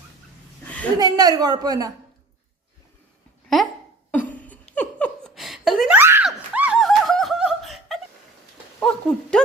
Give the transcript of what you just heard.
ഇതിനെന്നാ ഒരു കുഴപ്പമെന്നാ? ഏ? എന്തിനാ? ഓ, കുറ്റം.